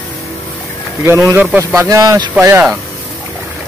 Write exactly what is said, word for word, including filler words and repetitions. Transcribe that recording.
Dengan unsur fosfatnya supaya.